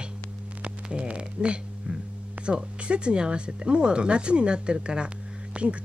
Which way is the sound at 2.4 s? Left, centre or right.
Right.